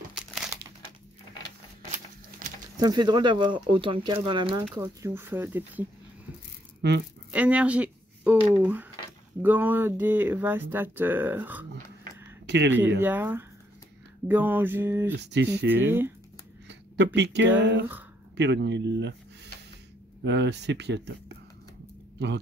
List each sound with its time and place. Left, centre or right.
2.8 s speech: centre
6.8 s speech: right
7.2 s speech: centre
12.4 s speech: right
13.0 s speech: centre
15.1 s speech: right
15.7 s speech: centre
16.6 s a sound: right
17.6 s speech: right
20.2 s speech: right